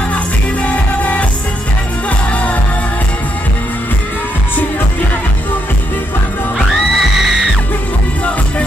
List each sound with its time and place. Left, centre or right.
0.1 s music: left
6.7 s music: centre